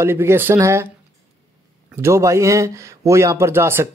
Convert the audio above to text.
Qualification है। जो भाई हैं वो यहाँ पर जा सकते।